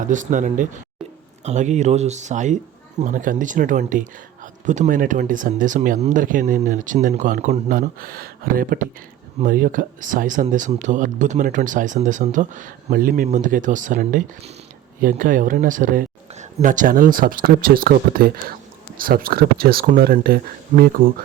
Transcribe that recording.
ప్రార్థిస్తున్నానండి. అలాగే ఈరోజు సాయి మనకు అందించినటువంటి అద్భుతమైనటువంటి సందేశం మీ అందరికీ నేను నచ్చిందని అనుకుంటున్నాను. రేపటి మరి యొక్క సాయి సందేశంతో, అద్భుతమైనటువంటి సాయి సందేశంతో మళ్ళీ మీ ముందుకైతే వస్తానండి. ఇంకా ఎవరైనా సరే నా ఛానల్ని సబ్స్క్రైబ్ చేసుకోకపోతే సబ్స్క్రైబ్ చేసుకున్నారంటే మీకు.